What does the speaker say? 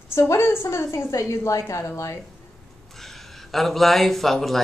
So what are some of the things that you'd like out of life? Out of life, I would like.